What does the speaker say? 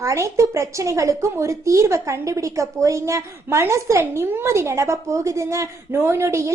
அனைத்து பிரச்சனைகளுக்கும் ஒரு தீர்வை கண்டுபிடிக்க போறீங்க. மனசுல நிம்மதி நிலவ போகுதுங்க. நோய் நொடி.